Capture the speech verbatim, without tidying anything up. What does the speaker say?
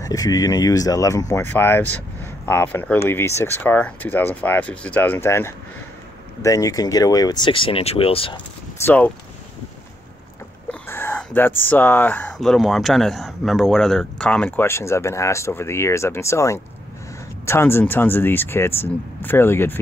If you're gonna use the eleven point fives off an early V six car, two thousand five through two thousand ten, then you can get away with sixteen inch wheels. So that's uh, a little more. I'm trying to remember what other common questions I've been asked over the years. I've been selling tons and tons of these kits and fairly good